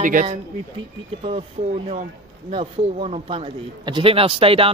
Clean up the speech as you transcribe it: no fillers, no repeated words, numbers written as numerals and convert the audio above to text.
And we beat Peterborough 4-0 on, no, 4-1 on penalty. And do you think they'll stay down?